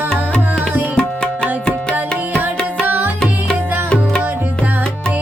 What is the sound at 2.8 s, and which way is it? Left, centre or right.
Music, right.